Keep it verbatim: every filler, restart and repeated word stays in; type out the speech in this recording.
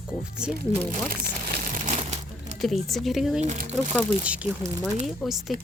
Ковці Новакс тридцять гривень, рукавички гумові ось такі.